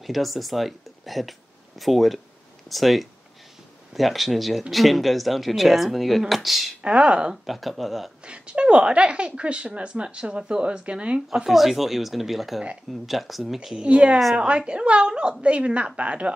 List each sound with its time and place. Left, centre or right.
0.0 s speech: centre
6.8 s speech: right
7.4 s speech: centre
8.3 s speech: right
11.4 s speech: centre
13.8 s speech: right